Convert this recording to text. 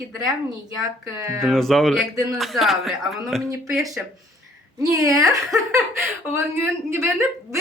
Древні, як Динозаври. Як динозаври. А воно мені пише: "Ні, ви не